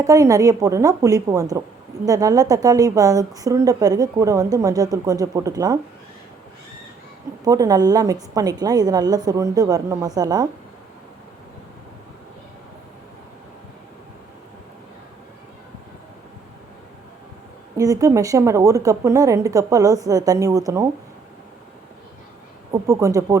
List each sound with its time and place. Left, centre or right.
0.0 s a woman's voice: centre
7.4 s a woman's voice: centre
17.7 s a woman's voice: centre
22.7 s a woman's voice: centre